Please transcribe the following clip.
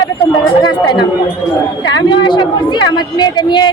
তোমরা রাস্তায় নামো। তা আমিও আশা করছি আমার মেয়েদের নিয়ে।